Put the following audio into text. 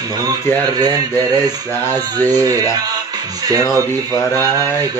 Non ti arrendere stasera, se no ti farai.